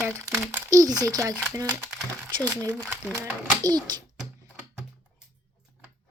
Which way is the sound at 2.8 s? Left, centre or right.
Centre.